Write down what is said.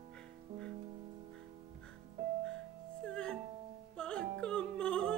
C'est pas comment.